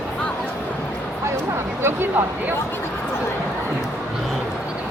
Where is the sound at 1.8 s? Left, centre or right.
Right.